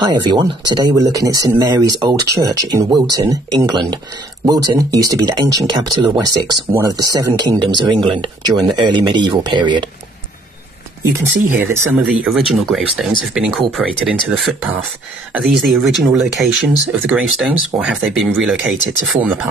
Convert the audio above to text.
Hi everyone, today we're looking at St Mary's Old Church in Wilton, England. Wilton used to be the ancient capital of Wessex, one of the seven kingdoms of England during the early medieval period. You can see here that some of the original gravestones have been incorporated into the footpath. Are these the original locations of the gravestones, or have they been relocated to form the path?